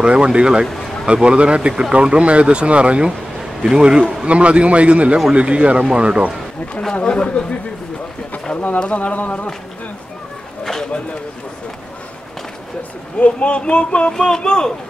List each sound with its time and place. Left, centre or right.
0.0 s speech: right
3.1 s a sound: centre
3.7 s speech: centre
4.3 s a man's voice: right
6.9 s speech: left
8.5 s speech: left
10.6 s a sound: centre
13.2 s speech: left